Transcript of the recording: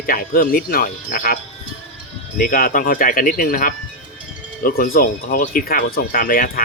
จ่ายเพิ่มนิดหน่อยนะครับ อันนี้ก็ต้องเข้าใจกันนิดนึงนะครับ รถขนส่งเขาก็คิดค่าขนส่งตามระยะทาง